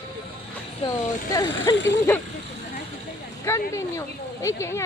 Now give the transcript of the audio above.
તો ચલ, continue continue. એ કે અહીંયા.